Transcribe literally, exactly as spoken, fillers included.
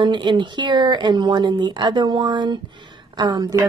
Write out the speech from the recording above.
In here and one in the other one. Um, the